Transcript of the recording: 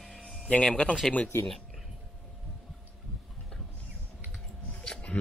ยังไงมันก็ต้องใช้มือกินอ่ะ